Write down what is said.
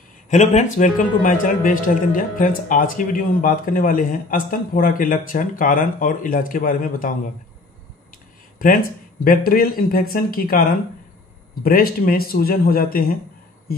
Hello friends, welcome to my channel best health India. Friends, आज की video में हम बात करने वाले हैं स्तन फोड़ा के लक्षण, कारण और इलाज के बारे में बताऊंगा। Friends, bacterial infection के कारण ब्रेस्ट में सूजन हो जाते हैं।